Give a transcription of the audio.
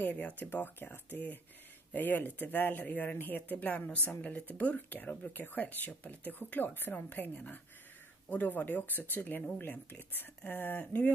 Skrev jag tillbaka att jag gör lite välgörenhet ibland och samlar lite burkar och brukar själv köpa lite choklad för de pengarna. Och då var det också tydligen olämpligt. Nu är